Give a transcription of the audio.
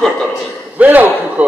Cortorosi. Velaù,